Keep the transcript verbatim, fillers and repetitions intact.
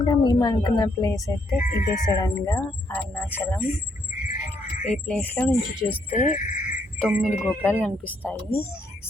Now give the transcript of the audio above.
మేము అనుకున్న ప్లేస్ అయితే ఇదే సడన్గా అరుణాచలం. ఈ ప్లేస్లో నుంచి చూస్తే తొమ్మిది గోపురాలు కనిపిస్తాయి.